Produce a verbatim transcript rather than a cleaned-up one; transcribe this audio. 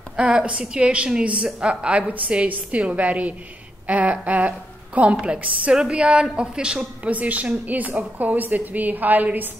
Uh, situation is, uh, I would say, still very uh, uh, complex. Serbian official position is, of course, that we highly respect.